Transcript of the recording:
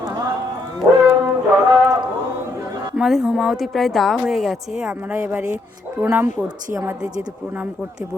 আমাদের হোমাহুতি প্রায় দেওয়া হয়ে গেছে, আমরা এবারে প্রণাম করছি। আমাদের যেহেতু প্রণাম করতে।